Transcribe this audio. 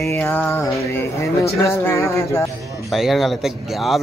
బైగన్ అయితే గ్యాప్.